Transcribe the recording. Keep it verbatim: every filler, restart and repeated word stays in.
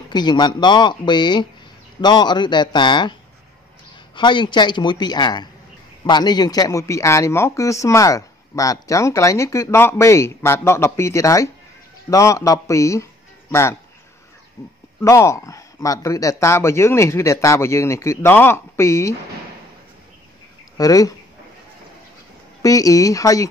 គឺយើងបានដក B ដកឬ delta ហើយយើងចែកជាមួយ ពីរ A បាទនេះយើងចែកមួយ ពីរ A នេះមកគឺស្មើបាទអញ្ចឹងកន្លែងនេះគឺដក B បាទដកដប់ពីរទៀតហើយដកដប់ពីរបាទដកបាទឬ delta របស់យើងនេះឬ delta របស់យើងនេះគឺដកពីរឬ ពីរ E ហើយយើង